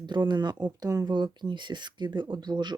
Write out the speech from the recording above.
Дрони на оптовому волокні, всі скиди одвожу.